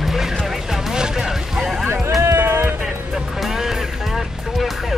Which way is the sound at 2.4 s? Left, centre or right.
Right.